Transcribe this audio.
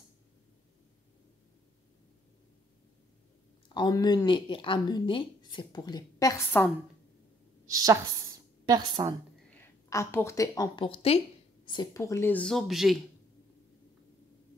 Emmener et amener, c'est pour les personnes. شخص, personne. Apporter, emporter, c'est pour les objets.